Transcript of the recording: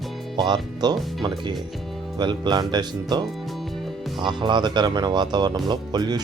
పార్క్తో మనకి వెల్ ప్లాంటేషన్తో ఆహ్లాదకరమైన వాతావరణంలో పొల్యూషన్.